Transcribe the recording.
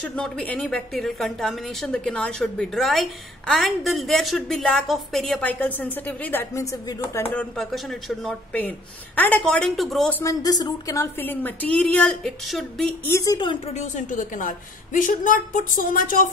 Should not be any bacterial contamination. The canal should be dry and there should be lack of periapical sensitivity. That means if we do tender on percussion, it should not pain. And according to Grossman, this root canal filling material, it should be easy to introduce into the canal. We should not put so much of